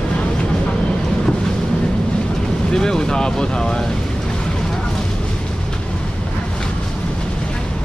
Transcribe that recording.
你欲有头无头的？